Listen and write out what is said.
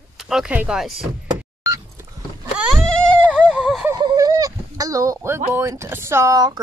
Okay, guys. Hello, we're going to soccer.